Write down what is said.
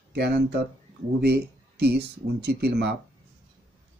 त्यानंतर उभे 30 उंचीतील माप.